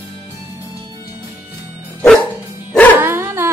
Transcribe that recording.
Anna.